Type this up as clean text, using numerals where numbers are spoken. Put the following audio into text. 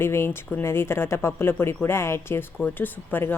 వేయించుకున్నది, తర్వాత పప్పుల పొడి కూడా యాడ్ చేసుకోవచ్చు, సూపర్గా.